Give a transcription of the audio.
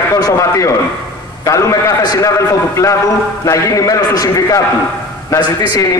Σωματείων. Καλούμε κάθε συνάδελφο του κλάδου να γίνει μέλος του συνδικάτου, να ζητήσει ενημέρωση.